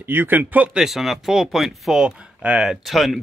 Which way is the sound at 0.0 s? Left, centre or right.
Right.